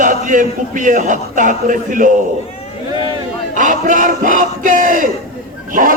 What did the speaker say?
দিয়ে কুপিয়ে হত্যা করেছিল। আপনার বাপকে।